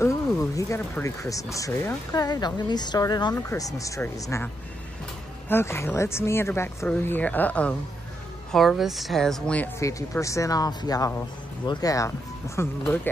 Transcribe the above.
Ooh, he got a pretty Christmas tree. Okay, don't get me started on the Christmas trees now. Okay, let's meander back through here. Uh-oh. Harvest has went 50% off, y'all. Look out. Look